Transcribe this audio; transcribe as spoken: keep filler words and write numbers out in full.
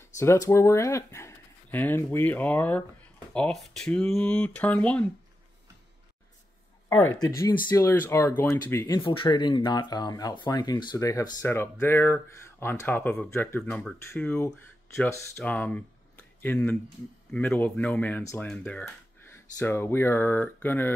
So that's where we're at, and we are off to turn one. All right, the Genestealers are going to be infiltrating, not um, outflanking, so they have set up there on top of objective number two, just um, in the middle of no man's land there. So we are gonna